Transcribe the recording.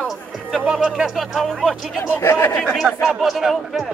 Você falou que é só um gostinho de cocô, adivinha o sabor do meu pé.